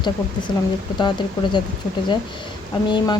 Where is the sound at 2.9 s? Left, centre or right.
Centre.